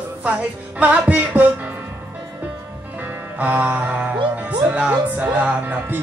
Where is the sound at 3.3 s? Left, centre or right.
Right.